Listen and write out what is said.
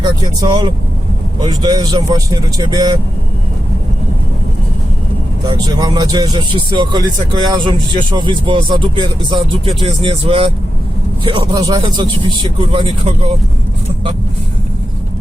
Kiecol, bo już dojeżdżam właśnie do ciebie. Także mam nadzieję, że wszyscy okolice kojarzą Zdzieszowic, bo zadupie to jest niezłe. Nie obrażając oczywiście, kurwa, nikogo.